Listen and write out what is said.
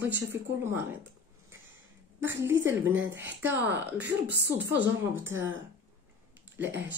الله يشافي كل مريض. ما خليت البنات حتى غير بالصدفة جربت. الأعشاب.